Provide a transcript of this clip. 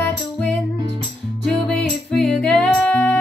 The wind to be free again.